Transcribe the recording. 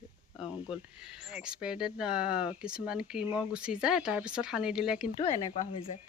গ'ল। Expiry date কিছুমান ক্ৰীমৰ গুচি যায়, তাৰপিছত সানি দিলে কিন্তু এনেকুৱা হৈ যায়।